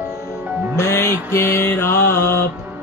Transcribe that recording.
Make it up.